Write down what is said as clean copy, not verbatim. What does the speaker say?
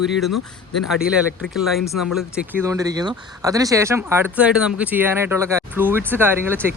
ഊരിയിടുന്നു. Then അടിയിലെ electrical lines നമ്മൾ check ചെയ്തുകൊണ്ടിരിക്കുന്നു. അതിനുശേഷം അടുത്തതായിട്ട് നമുക്ക് ചെയ്യാനായിട്ടുള്ള ഫ്ലൂയിഡ്സ് കാര്യങ്ങൾ ചെക്ക്.